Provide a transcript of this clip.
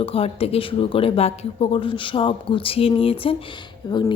ঘর থেকে শুরু করে বাকি উপকরণ সব গুছিয়ে নিয়েছেন এবং।